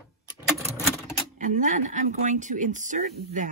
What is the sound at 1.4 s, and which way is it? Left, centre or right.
Speech, centre.